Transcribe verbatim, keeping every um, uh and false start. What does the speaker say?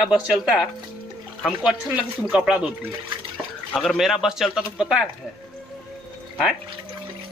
बस चलता, हमको अच्छा नहीं लगता तुम कपड़ा धोती है। अगर मेरा बस चलता तो पता है, है?